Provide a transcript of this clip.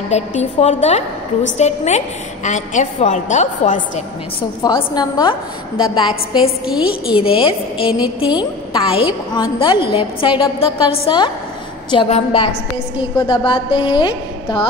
The T for the true statement and F for the false statement. So first number, the backspace key erase anything type on the left side of the cursor. जब हम backspace की को दबाते हैं तो।